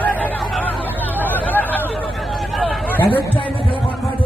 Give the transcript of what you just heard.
Added টাইমে খেলা convert.